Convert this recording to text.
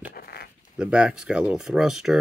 The back's got a little thruster.